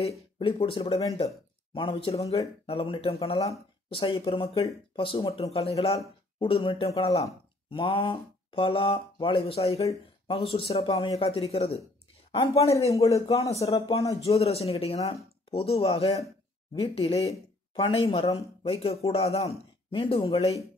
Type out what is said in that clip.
விழிப்போடு செயல்பட வேண்டும். மாணவ செல்வங்கள் நல்ல முன்னேற்றம் காணலாம். விவசாய பெருமக்கள் பசு மற்றும் கால்நடைகளால் கூடுதல் முன்னேற்றம் காணலாம். மா, பலா, வாழை விவசாயிகள் மகசூல் சிறப்பாக அமைய காத்திருக்கிறது. ஆண்பானர்களே, உங்களுக்கான சிறப்பான ஜோதிடரசன் கேட்டீங்கன்னா, பொதுவாக வீட்டிலே பனை மரம் வைக்கக்கூடாதாம். மீண்டும் உங்களை.